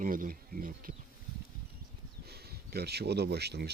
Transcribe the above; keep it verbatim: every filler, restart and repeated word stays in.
Vermeden ne yaptık? Gerçi o da başlamış.